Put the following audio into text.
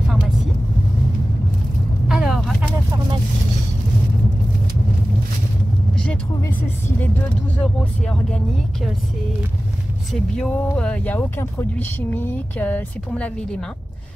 Pharmacie. Alors, à la pharmacie, j'ai trouvé ceci, les deux, 12 euros, c'est organique, c'est bio, il n'y a aucun produit chimique, c'est pour me laver les mains.